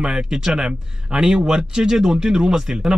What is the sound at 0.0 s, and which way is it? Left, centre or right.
Speech, right.